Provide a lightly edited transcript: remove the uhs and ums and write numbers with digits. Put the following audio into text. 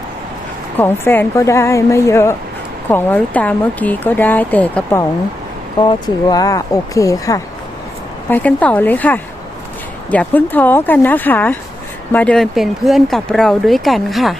ของแฟนก็ได้ไม่เยอะ ของวารุตาเมื่อกี้ก็ได้แต่กระป๋องก็ถือว่าโอเคค่ะ ไปกันต่อเลยค่ะ อย่าเพิ่งท้อกันนะคะ มาเดินเป็นเพื่อนกับเราด้วยกันค่ะ